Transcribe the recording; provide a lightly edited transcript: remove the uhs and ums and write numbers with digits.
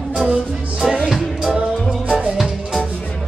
Wouldn't stay away.